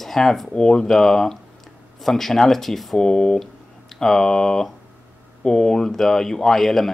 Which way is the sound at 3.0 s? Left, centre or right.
Centre.